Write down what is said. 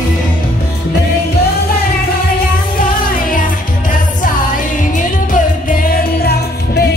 Goyang-goyang, rasa ingin berdendang.